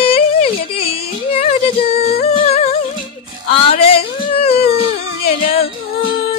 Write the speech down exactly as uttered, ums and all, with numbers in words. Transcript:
あれ。